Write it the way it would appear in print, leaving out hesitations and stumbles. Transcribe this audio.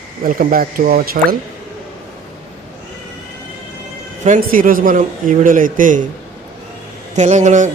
Welcome back to our channel. Friends, ఈరోజు మనం ఈ వీడియోలో అయితే తెలంగాణ.